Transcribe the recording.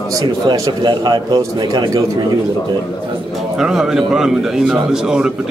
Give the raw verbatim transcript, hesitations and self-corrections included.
Seen it flash up to that high post, and they kind of go through you a little bit. I don't have any problem with that. You know, it's all repetition.